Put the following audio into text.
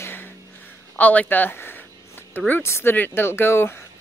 All like the roots that'll go.